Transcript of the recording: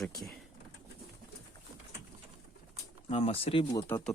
Мама срібло, тато.